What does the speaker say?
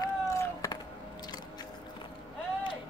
Hey!